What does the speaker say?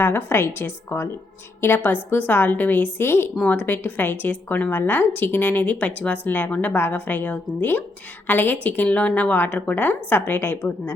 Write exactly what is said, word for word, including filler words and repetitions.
బాగా ఫ్రై చేసుకోవాలి. ఇలా పసుపు సాల్ట్ వేసి మూత పెట్టి ఫ్రై చేసుకోవడం వల్ల చికెన్ అనేది పచ్చివాసన లేకుండా బాగా ఫ్రై అవుతుంది. అలాగే చికెన్లో ఉన్న వాటర్ కూడా సపరేట్ అయిపోతుంది.